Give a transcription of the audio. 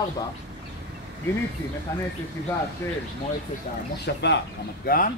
4, קריניצי מכנס ישיבה של מועצת המושבה רמת גן.